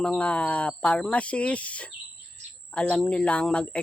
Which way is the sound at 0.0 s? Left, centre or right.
Centre.